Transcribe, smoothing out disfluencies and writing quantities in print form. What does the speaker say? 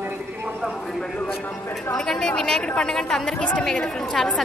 ఎందుకంటే వినాయకుడి పండుగ అంటే అందరికీ ఇష్టమే కదా ఫ్రెండ్స్, చాలా.